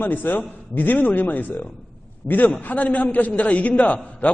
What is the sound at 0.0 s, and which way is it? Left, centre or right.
A man's voice, left.